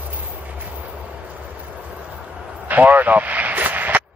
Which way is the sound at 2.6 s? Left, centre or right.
Right.